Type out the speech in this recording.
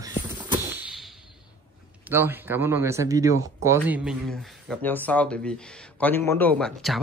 Rồi, cảm ơn mọi người xem video. Có gì mình gặp nhau sau, tại vì có những món đồ bạn chả.